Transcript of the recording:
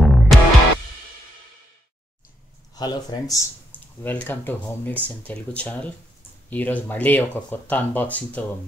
Hello friends, welcome to Home Needs in Telugu channel. ఈరోజు మళ్ళీ ఒక కొత్త అన్బాక్సింగ్తో.